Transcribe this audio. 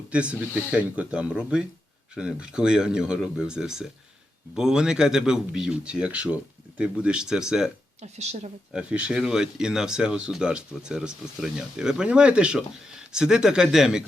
Ти собі тихенько там роби що-небудь, коли я в нього робив це все. Бо вони, каже, тебе вб'ють, якщо ти будеш це все Афишировать. Афіширувати і на все государство це розпространяти. Ви розумієте, що сидить академік.